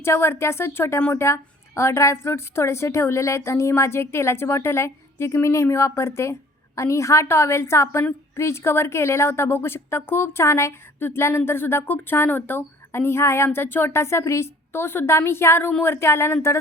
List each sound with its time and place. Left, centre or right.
0.0 s a woman's voice: left